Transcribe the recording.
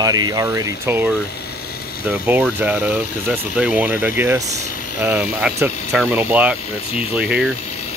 Already tore the boards out of, because that's what they wanted, I guess. I took the terminal block that's usually here.